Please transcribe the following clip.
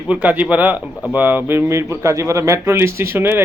মিরপুর কাজীপাড়া বা মিরপুর কাজীপাড়া মেট্রো স্টেশনের।